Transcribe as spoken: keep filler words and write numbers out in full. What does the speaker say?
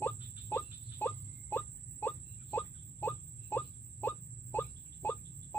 (no speech)